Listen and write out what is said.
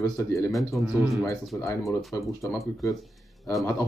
Wisst ihr, die Elemente und so sind meistens mit einem oder zwei Buchstaben abgekürzt. Hat auch